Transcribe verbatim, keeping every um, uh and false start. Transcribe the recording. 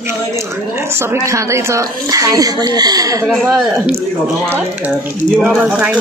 सबै खाँदैछ।